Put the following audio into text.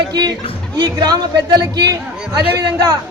ఈ గ్రామ పెద్దలకి, అదేవిధంగా.